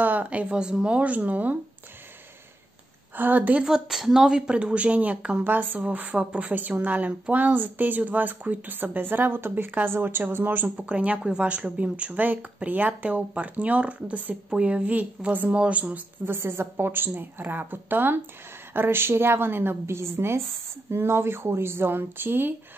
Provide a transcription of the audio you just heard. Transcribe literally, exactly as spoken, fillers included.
Е възможно да идват нови предложения към вас в професионален план. За тези от вас, които са без работа, бих казала, че е възможно покрай някой ваш любим човек, приятел, партньор, да се появи възможност да се започне работа, разширяване на бизнес, нови хоризонти.